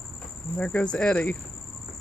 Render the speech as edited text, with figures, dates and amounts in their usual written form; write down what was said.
And there goes Eddie.